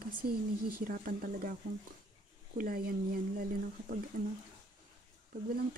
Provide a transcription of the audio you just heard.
Kasi nahihirapan talaga akong kulayan yan, lalo na kapag pag walang